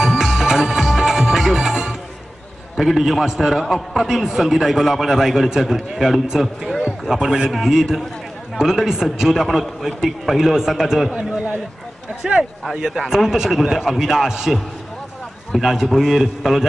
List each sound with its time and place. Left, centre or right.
0.0 s music: centre
2.8 s a man's voice: centre
11.1 s a man's voice: centre